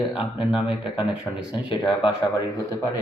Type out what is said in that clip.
আপনার নামে একটা কানেকশন নিচ্ছেন, সেটা বাসা বাড়ির হতে পারে।